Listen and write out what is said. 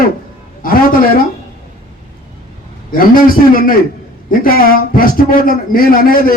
అర్హత లేరా? ఎమ్మెల్సీలు ఉన్నాయి, ఇంకా ట్రస్ట్ బోర్డులు. నేను అనేది.